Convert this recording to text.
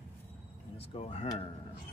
Let's go her.